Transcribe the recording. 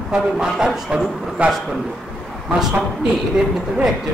ভাবে মা তার স্বরূপ প্রকাশ করল। মা স্বপ্নে এদের ভেতরে একজন।